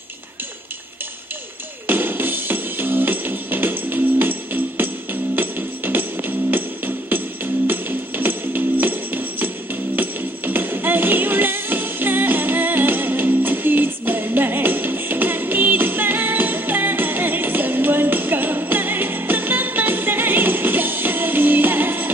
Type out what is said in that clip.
I need love to ease my mind. I need my someone to call my side.